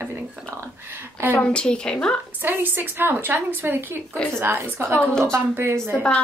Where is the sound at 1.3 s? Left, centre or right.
Centre.